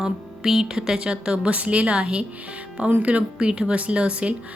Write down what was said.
पीठ त्याच्यात बसलेलं आहे. 0.75 किलो पीठ बसलं असेल.